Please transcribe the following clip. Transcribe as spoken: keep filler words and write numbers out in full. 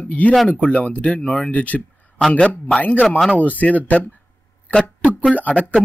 ஈரானுக்குள்ள வந்துட்டு நுழைஞ்சிச்சு. அங்க பயங்கரமான ஒரு சேதத்தை கட்டுக்குள் அடக்க.